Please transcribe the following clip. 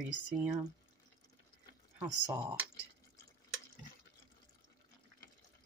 You see them? How soft.